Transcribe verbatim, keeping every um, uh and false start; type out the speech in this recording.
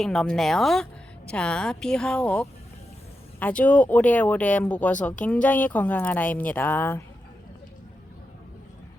넘네요. 자, 비화옥 아주 오래오래 묵어서 굉장히 건강한 아이입니다.